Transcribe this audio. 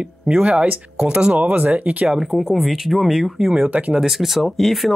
R$ 1.000, contas novas, né? E que abrem com o convite de um amigo, e o meu tá aqui na descrição. E finalmente